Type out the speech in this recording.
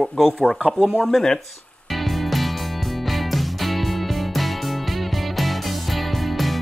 Go for a couple of more minutes.